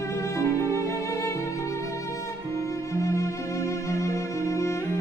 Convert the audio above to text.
(no speech)